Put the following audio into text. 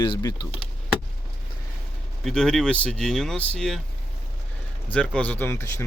USB тут. Підогріви сидінь у нас є. Дзеркало з автоматичним.